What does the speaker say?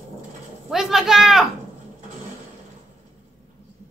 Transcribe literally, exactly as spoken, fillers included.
Where's my girl?